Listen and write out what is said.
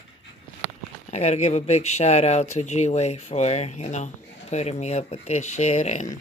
I gotta give a big shout out to Jiway for, you know, putting me up with this shit and